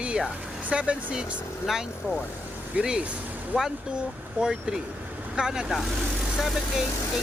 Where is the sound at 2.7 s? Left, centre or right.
Right.